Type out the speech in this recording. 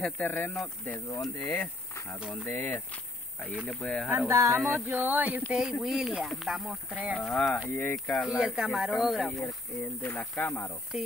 Ese terreno, ¿de dónde es? ¿A dónde es? Ahí le voy a dejar. Andamos yo y usted y William, andamos tres. Ah, y el camarógrafo. Y el de la cámara. Sí.